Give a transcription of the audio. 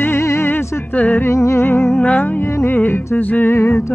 ስትጠሪኝና የኔ ትዝታ።